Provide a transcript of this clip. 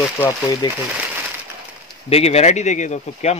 दोस्तों आपको ये देखो, देखिए वैरायटी देखिए दोस्तों, क्या।